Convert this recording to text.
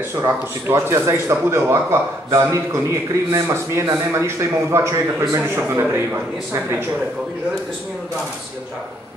Ako situacija zaista bude ovakva da nitko nije kriv, nema smjena, nema ništa, imamo dva čovjeka koji međusobno ne Nisam ja to rekao, vi želite smjenu danas, jel tako?